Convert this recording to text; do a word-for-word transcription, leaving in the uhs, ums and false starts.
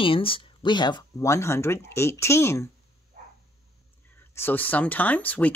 We have one hundred eighteen. So sometimes we